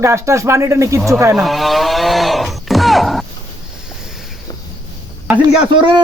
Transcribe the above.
ঘাস টাস পানি টানি কিচ্ছু খায় না। আসিল গা চোরের।